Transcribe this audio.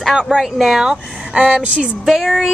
Out right now. She's very,